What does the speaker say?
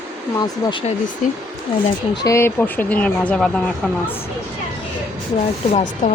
মাছ বসায় দিছি। দেখেন সেই পরশু দিনের ভাজা বাদাম এখন আছে, একটু ভাজতে হবে।